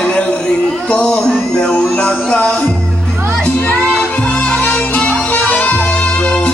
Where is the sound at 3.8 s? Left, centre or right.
Left.